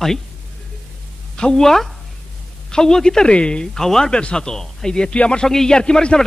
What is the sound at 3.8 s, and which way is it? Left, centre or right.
A man's voice, centre.